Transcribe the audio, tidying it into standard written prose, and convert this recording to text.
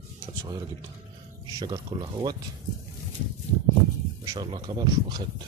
كانت صغيرة جدا. الشجر كله اهوت ما شاء الله كبر وخد.